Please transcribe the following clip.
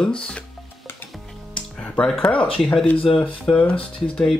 Brad Crouch, he had his debut.